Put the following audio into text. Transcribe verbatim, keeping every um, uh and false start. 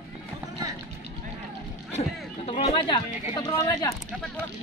Tutup ruang aja, tutup ruang aja. Dapat bola.